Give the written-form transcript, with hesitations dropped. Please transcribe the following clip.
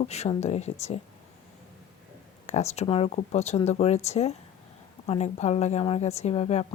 খুব সুন্দর এসেছে, কাস্টমারও খুব পছন্দ করেছে। অনেক ভালো লাগে আমার কাছে এভাবে।